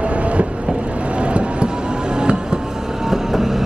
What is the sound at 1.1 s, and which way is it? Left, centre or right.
Vehicle, right.